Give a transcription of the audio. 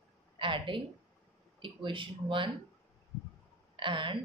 Adding equation 1 and